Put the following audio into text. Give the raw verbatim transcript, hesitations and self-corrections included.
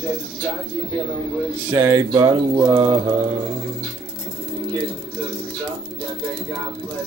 Shape of the world.